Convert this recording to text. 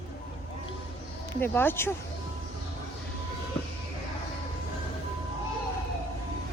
Не бачу.